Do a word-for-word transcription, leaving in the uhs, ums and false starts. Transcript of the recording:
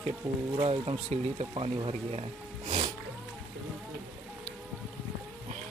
ये पूरा एकदम सीढ़ी तक पानी भर गया है।